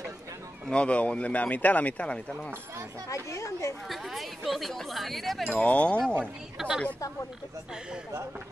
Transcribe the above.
No, pero la mitad, la mitad, la mitad nomás. La mitad. Allí donde. No. Tan bonito que está.